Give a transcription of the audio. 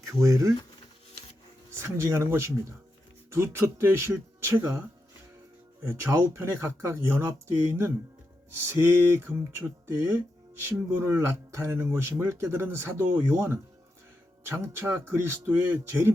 교회를 상징하는 것입니다. 두 촛대 실체가 좌우편에 각각 연합되어 있는 세 금촛대의 신분을 나타내는 것임을 깨달은 사도 요한은 장차 그리스도의 재림